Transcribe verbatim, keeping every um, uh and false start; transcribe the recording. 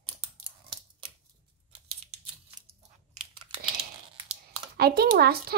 I think last time.